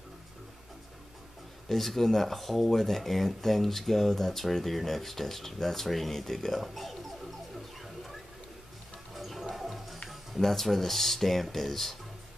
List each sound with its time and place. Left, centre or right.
1.7 s speech: centre
6.6 s music: centre
7.8 s a sound: centre
9.1 s toilet flush: centre
10.4 s speech: centre